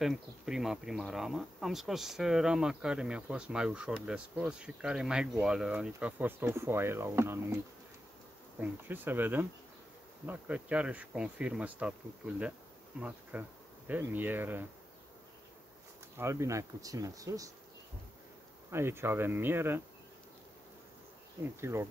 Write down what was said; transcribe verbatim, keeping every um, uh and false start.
Cu prima, prima ramă. Am scos rama care mi-a fost mai ușor de scos și care e mai goală, adică a fost o foaie la un anumit punct. Și să vedem dacă chiar își confirmă statutul de matcă de miere. Albina e puțin în sus. Aici avem miere, un kilogram.